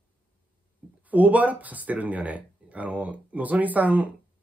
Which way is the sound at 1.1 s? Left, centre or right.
Right.